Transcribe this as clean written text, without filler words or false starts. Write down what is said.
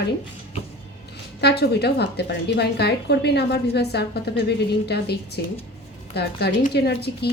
তার ছবিটাও ভাবতে পারেন। ডিভাইন গাইড করবেন। আমার ভিউয়ার্স যার কথা ভেবে রিডিংটা দেখছেন, তার কারেন্ট এনার্জি কি?